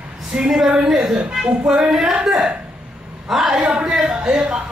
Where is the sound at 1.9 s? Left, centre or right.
Right.